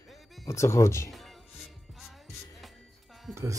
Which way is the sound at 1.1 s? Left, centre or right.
Centre.